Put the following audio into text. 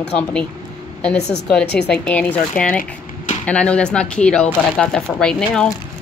Company. And this is good. It tastes like Annie's Organic. And I know that's not keto, but I got that for right now.